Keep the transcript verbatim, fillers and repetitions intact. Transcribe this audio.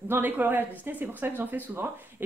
Dans les coloriages Disney, c'est pour ça que j'en fais souvent. Et